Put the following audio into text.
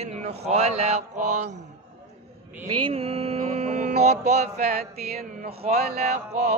خلقه، من نطفة خلقه.